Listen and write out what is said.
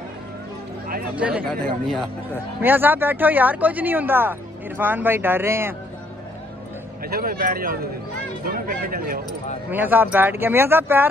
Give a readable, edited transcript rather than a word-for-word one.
चले मियाँ साहब बैठो यार, कुछ नहीं होता। इरफान भाई डर रहे हैं। अच्छा भाई बैठ जाओ, दोनों इकट्ठे चले जाओ। मियाँ साहब बैठ गए। मियाँ साहब पैर।